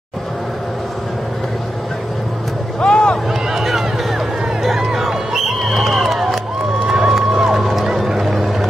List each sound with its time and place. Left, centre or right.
2.8 s a sound: left
3.5 s run: centre
4.6 s music: centre
6.1 s crowd: centre
7.3 s music: centre